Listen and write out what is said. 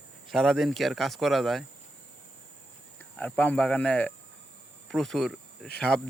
সারাদিন কি আর কাজ করা যায়? আর পাম বাগানে প্রচুর সাপ।